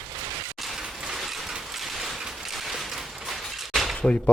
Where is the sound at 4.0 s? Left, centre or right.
Left.